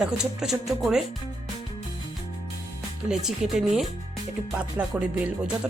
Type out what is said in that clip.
দেখো ছোট্ট ছোট্ট করে লেচি কেটে নিয়ে একটু পাতলা করে বেলবো। যত।